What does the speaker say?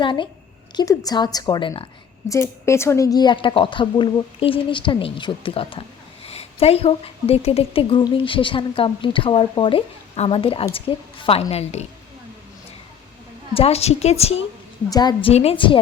জানে, কিন্তু জাজ করে না যে পেছনে গিয়ে একটা কথা বলবো, এই জিনিসটা নেই সত্যি কথা। যাই হোক, দেখতে দেখতে grooming session complete হওয়ার পরে আমাদের আজকে ফাইনাল ডে। যা শিখেছি, যা জেনেছি।